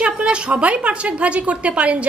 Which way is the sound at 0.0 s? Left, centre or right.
Right.